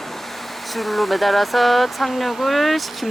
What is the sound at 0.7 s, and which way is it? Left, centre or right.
Speech, centre.